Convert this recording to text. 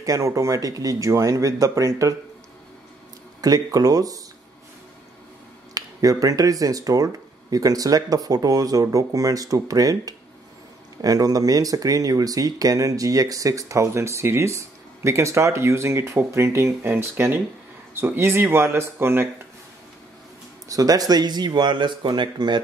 Can automatically join with the printer. Click close. Your printer is installed. You can select the photos or documents to print, and on the main screen you will see Canon GX6000 series. We can start using it for printing and scanning. So easy wireless connect. So that's the easy wireless connect method.